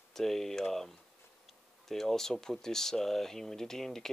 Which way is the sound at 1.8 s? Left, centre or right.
Centre.